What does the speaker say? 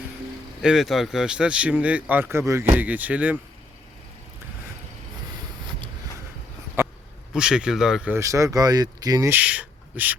Evet arkadaşlar, şimdi arka bölgeye geçelim. Bu şekilde arkadaşlar, gayet geniş ışık.